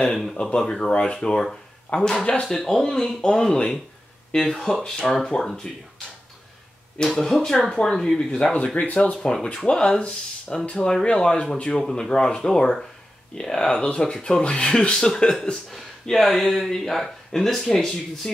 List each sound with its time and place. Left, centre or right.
0.0 s speech: centre
1.9 s speech: left
2.4 s speech: centre
7.1 s speech: centre
8.7 s speech: left
15.7 s speech: centre